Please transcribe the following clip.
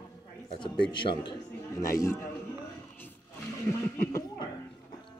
That's a big chunk, and I eat.